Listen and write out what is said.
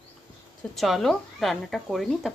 তো চলো রান্নাটা করে নিই।